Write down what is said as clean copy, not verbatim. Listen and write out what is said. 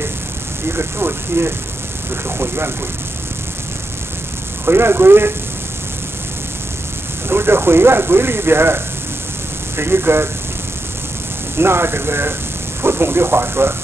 一个主题就是混元龟。混元龟，那么这混元龟里边，这一个拿这个普通的话说。